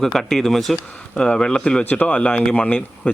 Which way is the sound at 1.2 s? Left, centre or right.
Centre.